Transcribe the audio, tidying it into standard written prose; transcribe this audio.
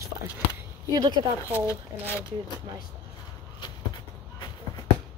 Fine. You look at that pole and I'll do my stuff.